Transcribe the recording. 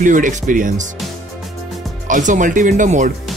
fluid experience. Also, multi-window mode.